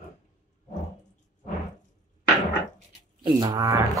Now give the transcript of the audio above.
Nah.